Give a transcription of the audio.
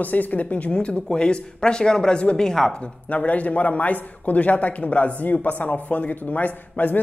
Vocês, porque depende muito do Correios. Para chegar no Brasil é bem rápido. Na verdade, demora mais quando já está aqui no Brasil, passar na alfândega e tudo mais, mas mesmo